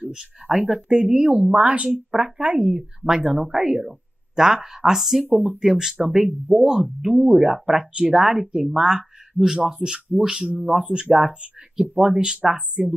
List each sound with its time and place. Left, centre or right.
0.1 s a woman's voice: centre
3.3 s a woman's voice: centre
5.2 s speech: right
5.6 s a woman's voice: centre
7.0 s a woman's voice: centre